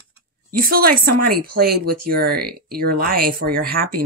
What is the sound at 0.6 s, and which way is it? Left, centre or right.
Speech, right.